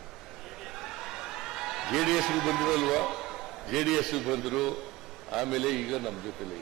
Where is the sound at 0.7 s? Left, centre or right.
Centre.